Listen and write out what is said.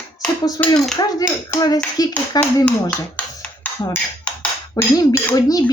Це по-своєму, кожен кладе скільки кожен може. От. Одні.